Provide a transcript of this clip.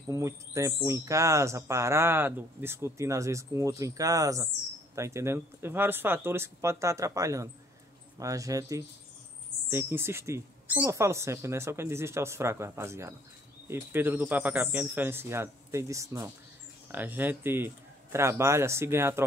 Muito tempo em casa, parado, discutindo às vezes com outro em casa, tá entendendo? Tem vários fatores que podem estar atrapalhando, mas a gente tem que insistir. Como eu falo sempre, né? Só quem desiste é os fracos, rapaziada. E Pedro do Papa Capim é diferenciado, tem disso não. A gente trabalha, se ganhar